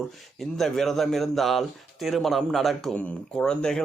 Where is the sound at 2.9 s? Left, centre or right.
Left.